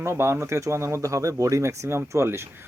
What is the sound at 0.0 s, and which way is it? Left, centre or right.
Speech, right.